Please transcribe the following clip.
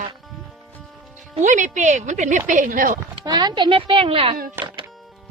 อุ้ยแม่เป้ง มันเป็นแม่เป้งแล้ว มันเป็นแม่เป้งแหละ